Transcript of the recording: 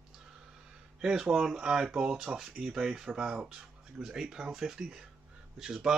Here's one I bought off eBay for about, I think it was £8.50, which is a